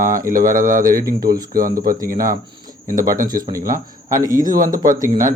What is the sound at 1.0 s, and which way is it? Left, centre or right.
Speech, centre.